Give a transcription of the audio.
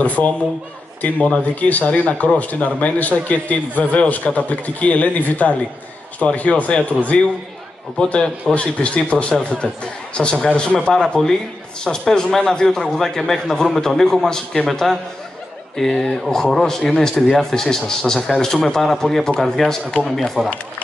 Αδερφό μου, την μοναδική Σαρίνα Κρός στην Αρμένισσα και την βεβαίως καταπληκτική Ελένη Βιτάλη στο Αρχαίο Θέατρο Δίου. Οπότε όσοι πιστοί προσέλθετε. Σας ευχαριστούμε πάρα πολύ. Σας παίζουμε ένα-δύο τραγουδάκια μέχρι να βρούμε τον ήχο μας και μετά ο χορός είναι στη διάθεσή σας. Σας ευχαριστούμε πάρα πολύ από καρδιάς ακόμη μία φορά.